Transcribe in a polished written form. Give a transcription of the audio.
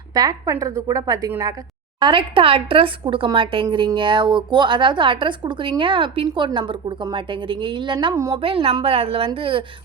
Back பண்ணுறது கூட பார்த்தீங்கன்னாக்கா கரெக்டாக அட்ரஸ் கொடுக்க மாட்டேங்கிறீங்க. அதாவது அட்ரஸ் கொடுக்குறீங்க, பின்கோட் நம்பர் கொடுக்க மாட்டேங்கிறீங்க. இல்லைன்னா மொபைல் நம்பர் அதில் வந்து.